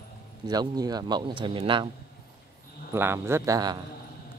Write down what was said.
Giống như là mẫu nhà thờ miền Nam, làm rất là.